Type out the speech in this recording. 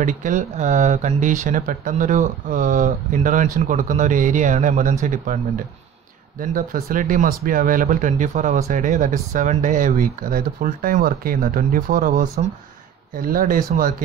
Medical കണ്ടീഷന് പെട്ടെന്നൊരു intervention കൊടുക്കുന്ന ഒരു ഏരിയയാണ് emergency department. Then the facility must be available 24 hours a day, that is 7 day a week. അതായത് full time work ചെയ്യുന്ന, 24 അവേഴ്സും എല്ലാ ഡേയ്സും വർക്ക്.